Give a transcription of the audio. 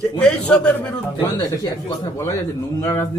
এইসবের বিরুদ্ধে। এটা কি এক কথা বলা যায় যে নোংরা রাজনীতি?